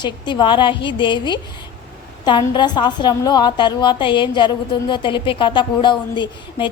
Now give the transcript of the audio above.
శక్తి వారాహి దేవి. తంత్రశాస్త్రంలో ఆ తరువాత ఏం జరుగుతుందో తెలిపే కథ కూడా ఉంది.